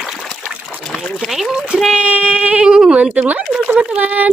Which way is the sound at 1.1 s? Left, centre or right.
Centre.